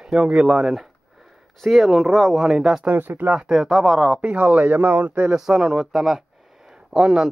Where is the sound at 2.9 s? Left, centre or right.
Right.